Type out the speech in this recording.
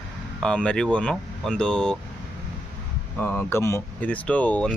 ಮೆರಿವೋನು, ಒಂದು ಗಮ್ಮು, ಇದಿಷ್ಟು. ಒಂದು.